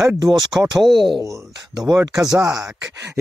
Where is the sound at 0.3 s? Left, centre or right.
Centre.